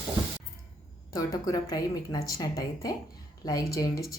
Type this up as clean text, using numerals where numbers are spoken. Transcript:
తోటకూర ఫ్రై మీకు నచ్చినట్టయితే లైక్ చేయండి.